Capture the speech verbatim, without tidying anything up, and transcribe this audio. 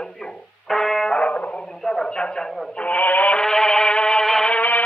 Di più, ma la profondità la già ci hanno raggiunto.